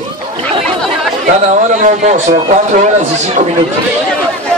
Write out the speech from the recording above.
Está na hora do almoço, 4 horas e 5 minutos.